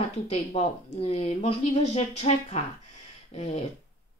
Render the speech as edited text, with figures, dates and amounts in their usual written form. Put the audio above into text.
Tutaj, bo możliwe, że czeka.